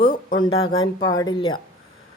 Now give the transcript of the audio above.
ഉണ്ടാകാൻ പാടില്ല.